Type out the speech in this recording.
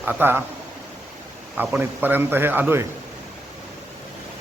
आता आपण इथपर्यंत हे आलोय.